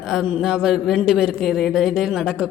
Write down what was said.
அவர் ரெண்டு பேருக்கு இடையில் நடக்க.